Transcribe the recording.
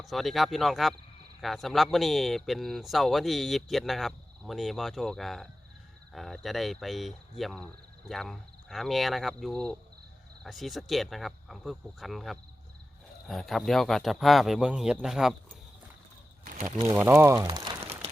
สวัสดีครับพี่น้องครับก็สำหรับมื้อนี้เป็นเสาร์วันที่27นะครับมื้อนี้บ่าวโชคก็ จะได้ไปเยี่ยมยามหาแม่นะครับ อยู่ ศรีสะเกษนะครับอำเภอขุขันธ์ครับ ครับเดี๋ยวก็จะพาไปเบิ่งเห็ดนะครับ ครับนี่วะเนาะ